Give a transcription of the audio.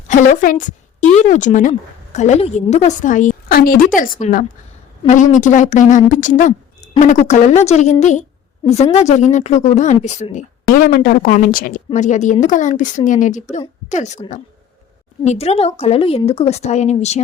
Hello friends, ఈరోజు మనం కలలు ఎందుకు వస్తాయి అనేది తెలుసుకుందాం. మరియు మీకు ఇలా ఎప్పుడైనా అనిపించిందా? మనకు కలల్లో జరిగింది నిజంగా జరిగినట్లు కూడా అనిపిస్తుంది. మీరేమంటారో కామెంట్ చేయండి. మరి అది ఎందుకు అలా అనిపిస్తుంది అనేది ఇప్పుడు తెలుసుకుందాం. నిద్రలో కలలు ఎందుకు వస్తాయనే విషయం.